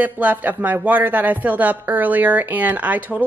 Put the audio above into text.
Sip left of my water that I filled up earlier, and I totally